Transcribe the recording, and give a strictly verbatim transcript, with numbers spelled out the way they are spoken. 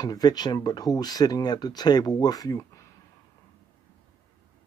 Conviction, but who's sitting at the table with you?